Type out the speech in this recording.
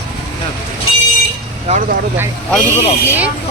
আর এই যে।